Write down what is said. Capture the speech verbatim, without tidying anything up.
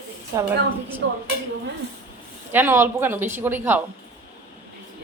Salad দিচ্ছে। কেন অল্প কেন, বেশি করেই খাও।